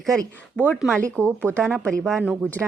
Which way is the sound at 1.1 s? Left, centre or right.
Centre.